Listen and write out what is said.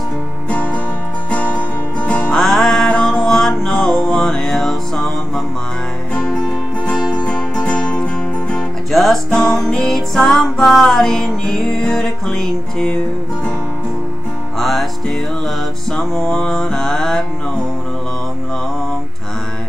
I don't want no one else on my mind. I just don't need somebody new to cling to. I still love someone I've known a long, long time.